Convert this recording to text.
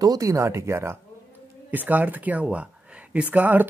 2 3 8 11। इसका अर्थ क्या हुआ? इसका अर्थ